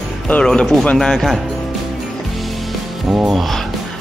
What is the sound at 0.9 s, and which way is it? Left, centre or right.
Speech, centre.